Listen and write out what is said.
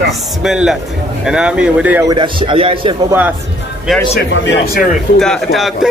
Smell that. You know what I mean? We're there with a chef, are you a chef or boss? Me a chef and me a sheriff. Talk.